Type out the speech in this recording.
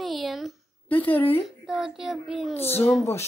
Nətəri? Daha deyə bilməyim. Can başı.